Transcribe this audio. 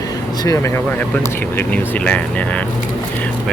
เชื่อไหมครับว่าแอปเปิลเขียวจากนิวซีแลนด์เนี่ยฮะ